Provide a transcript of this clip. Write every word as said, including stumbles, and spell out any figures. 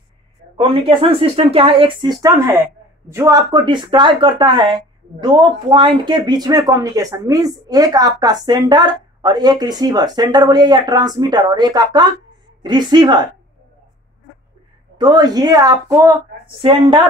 Communication system क्या है? एक सिस्टम है जो आपको डिस्क्राइब करता है दो पॉइंट के बीच में कम्युनिकेशन, मींस एक आपका सेंडर और एक रिसीवर, सेंडर बोलिए या ट्रांसमीटर, और एक आपका रिसीवर। तो ये आपको सेंडर।